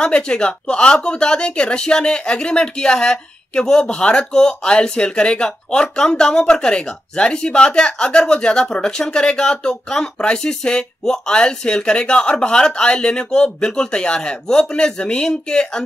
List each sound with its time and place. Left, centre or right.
0.0 s speech: centre